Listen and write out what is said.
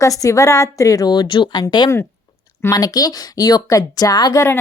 శివరాత్రి రోజు అంటే మనకి ఈ యొక్క జాగరణ.